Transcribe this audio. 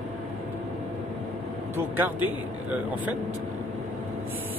Pour garder, en fait,